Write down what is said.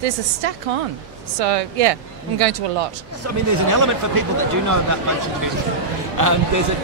There's a stack on. So, yeah, I'm going to a lot. I mean, there's an element for people that do know about Bunch Adventure. There's a